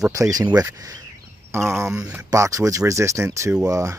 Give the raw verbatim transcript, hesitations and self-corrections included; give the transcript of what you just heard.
Replacing with um, boxwoods resistant to uh,